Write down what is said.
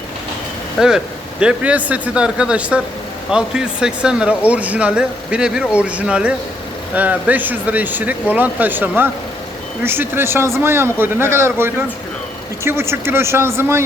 Evet. Debriyaj seti de arkadaşlar 680 lira orijinali, birebir orijinali. 500 lira işçilik, volant taşlama. 3 litre şanzıman yağı mı koydun? Ne kadar koydun? 2,5 kilo şanzıman.